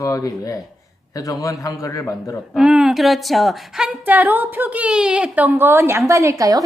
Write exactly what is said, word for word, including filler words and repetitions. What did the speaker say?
하기 위해 세종은 한글을 만들었다. 음, 그렇죠. 한자로 표기했던 건 양반일까요?